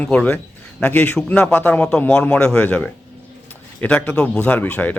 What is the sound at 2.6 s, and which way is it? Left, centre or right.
Speech, left.